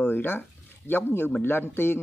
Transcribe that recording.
Người đó giống như mình lên tiên.